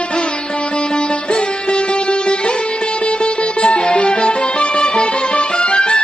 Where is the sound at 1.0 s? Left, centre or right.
Left.